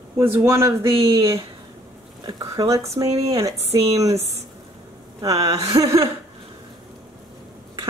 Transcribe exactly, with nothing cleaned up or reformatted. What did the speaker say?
Was one of the acrylics maybe, and it seems uh,